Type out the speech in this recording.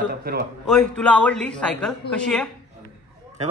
फिरवा. ओय, तुला आवडली सायकल? कशी आहे?